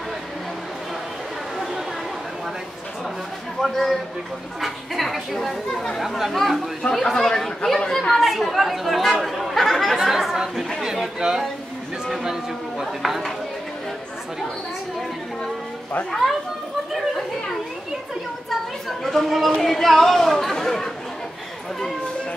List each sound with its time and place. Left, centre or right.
3.5 s a man's voice: centre
6.8 s speech: centre
8.1 s speech: centre
12.8 s speech: centre
16.1 s speech: centre
18.5 s a woman's voice: centre